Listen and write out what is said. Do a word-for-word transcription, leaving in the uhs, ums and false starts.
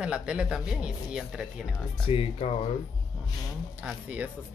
En la tele también y sí entretiene bastante. Sí, cabal. Ujú, así es.